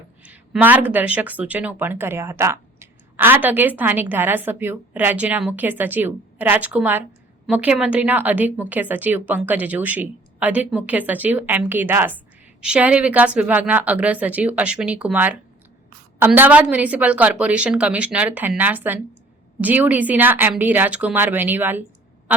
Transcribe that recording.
માર્ગદર્શક સૂચનો પણ કર્યા હતા. આ તકે સ્થાનિક ધારાસભ્યો, રાજ્યના મુખ્ય સચિવ રાજકુમાર, મુખ્યમંત્રીના અધિક મુખ્ય સચિવ પંકજ જોશી, અધિક મુખ્ય સચિવ એમ કે દાસ, શહેરી વિકાસ વિભાગના અગ્ર સચિવ Ashwini Kumar, Ahmedabad municipal corporation commissioner Thennarasan, જીયુડીસીના MD રાજકુમાર બેનીવાલ.